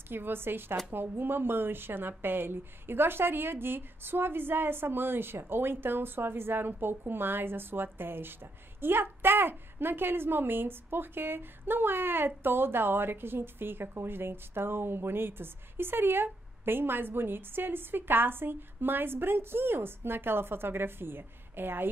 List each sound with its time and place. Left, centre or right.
0.1 s a woman's voice: right